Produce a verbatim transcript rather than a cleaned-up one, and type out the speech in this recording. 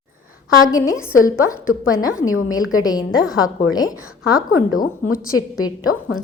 ಹಾಗೆಯೇ ಸ್ವಲ್ಪ ತುಪ್ಪನ ನೀವು ಮೇಲ್ಗಡೆಯಿಂದ ಹಾಕ್ಕೊಳ್ಳಿ. ಹಾಕ್ಕೊಂಡು ಮುಚ್ಚಿಟ್ಬಿಟ್ಟು ಒಂದು.